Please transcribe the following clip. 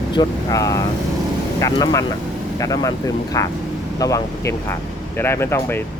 ชุด กันน้ำมันอ่ะกันน้ำมันซึมขาดระวังประเก็นขาด จะได้ไม่ต้องไป